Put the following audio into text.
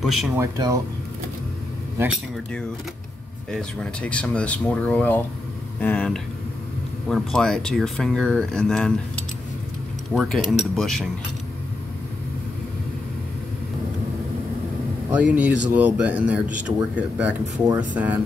Bushing wiped out. Next thing we're do is we're going to take some of this motor oil and we're going to apply it to your finger and then work it into the bushing. All you need is a little bit in there just to work it back and forth, and